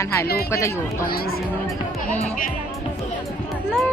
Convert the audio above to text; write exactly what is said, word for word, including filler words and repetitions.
ถ่ายรูปก็จะอยู่ตรง